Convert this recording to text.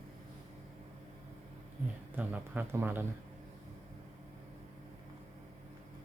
นี่ตั้งรับภาพเข้ามาแล้วนะ